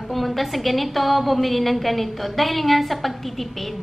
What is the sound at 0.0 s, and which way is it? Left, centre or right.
A woman's voice, centre.